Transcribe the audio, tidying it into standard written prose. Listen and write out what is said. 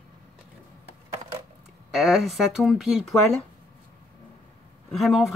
Ça tombe pile poil. Vraiment,